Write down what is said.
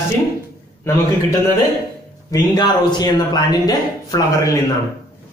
നമുക്ക് കിട്ടുന്നത് vinca Rossi എന്ന പ്ലാന്റിന്റെ ഫ്ലവറിൽ നിന്നാണ്.